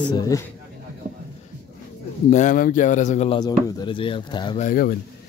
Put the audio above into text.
है। मामा पनि क्यामेरासँग लजाउनु हुँदो रहेछ यहाँ, थाहा पाएँ क्या मैले।